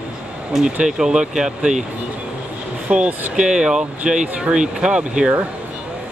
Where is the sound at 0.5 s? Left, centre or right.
Centre.